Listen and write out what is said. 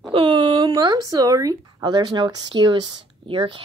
I'm sorry. Oh, there's no excuse. You're